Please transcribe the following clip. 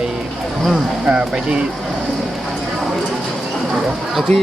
ไปที่ ไอ้ที่